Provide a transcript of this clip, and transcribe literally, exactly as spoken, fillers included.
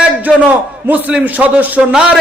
একজনও মুসলিম সদস্য না।